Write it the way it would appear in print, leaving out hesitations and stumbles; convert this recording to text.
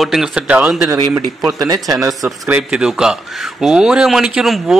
Voting result ആകുന്നതിന് അറിയാൻ വേണ്ടി ഇപ്പോൾ തന്നെ ചാനൽ സബ്സ്ക്രൈബ് ചെയ്ത് നോക്കുക. ഓരോ മണിക്കൂറും.